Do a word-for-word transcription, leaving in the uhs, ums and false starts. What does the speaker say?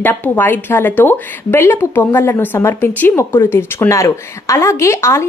డప్పు వాయిద్యాలతో బెల్లపు పొంగళ్లను సమర్పించి మొక్కులు తీర్చుకున్నారు. అలాగే ఆలయ